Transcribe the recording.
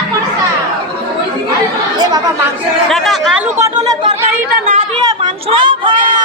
দেখা, আলু পটলের তরকারিটা না দিয়ে মাংস।